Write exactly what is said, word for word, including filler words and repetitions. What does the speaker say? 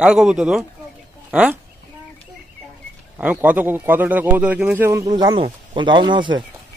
কার কবুতর ও? হ্যাঁ, আমি কত কত টাকা কবুতর কিনেছি এখন তুমি জানো? কোন ধারণা আছে?